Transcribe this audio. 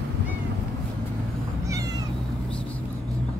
(no speech)